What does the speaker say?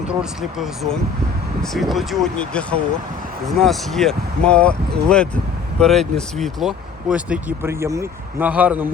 Контроль сліпих зон, світлодіодні ДХО. В нас є LED переднє світло, ось такий приємний, на гарному.